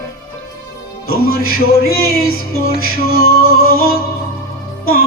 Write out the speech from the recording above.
তোমার শরীর স্পর্শ।